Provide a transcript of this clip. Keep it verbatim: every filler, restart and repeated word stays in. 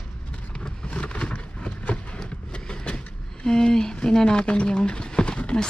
Ay, tingnan natin yung mas